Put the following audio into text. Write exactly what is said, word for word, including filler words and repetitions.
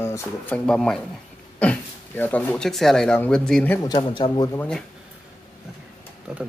Sử dụng phanh ba mảnh. Thì toàn bộ chiếc xe này là nguyên zin hết một trăm phần trăm luôn các bác nhé. Tất.